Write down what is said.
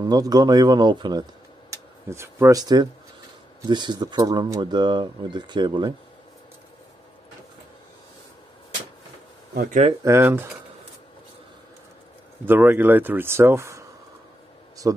I'm not gonna even open it. It's pressed in. This is the problem with the cabling. Okay, and the regulator itself. So